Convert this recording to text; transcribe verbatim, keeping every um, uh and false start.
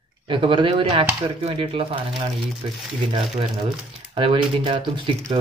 ഇതൊക്കെ വെറുതെ ഒരു ആക്സസറിക്ക് വേണ്ടിയിട്ടുള്ള സാധനങ്ങളാണ് ഈ ഇതിന്റെ അകത്ത് വരുന്നത്. അതേപോലെ ഇതിന്റെ അകത്തും സ്റ്റിക്കേഴ്സ്.